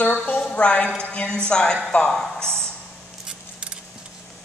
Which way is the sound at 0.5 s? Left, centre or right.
Left.